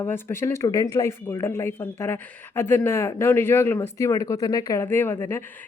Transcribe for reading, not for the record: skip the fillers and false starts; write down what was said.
Specially student life golden life ಅಂತಾರೆ. ಅದನ್ನು ನಾವು ನಿಜವಾಗ್ಲೂ ಮಸ್ತಿ ಮಾಡ್ಕೋತನೇ ಕಳೆದೇವು ಅದನ್ನು.